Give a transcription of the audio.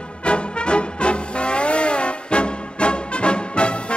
(no speech)